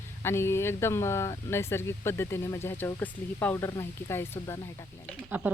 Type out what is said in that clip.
आणि एकदम नैसर्गिक पद्धतीने, म्हणजे ह्याच्यावर कसलीही पावडर नाही की काही सुद्धा नाही टाकलेलं.